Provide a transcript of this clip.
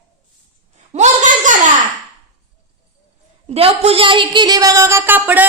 मोरगाच घाला. देवपूजा ही केली बघा का कापड.